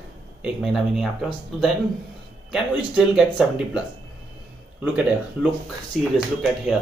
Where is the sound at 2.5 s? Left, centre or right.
Centre.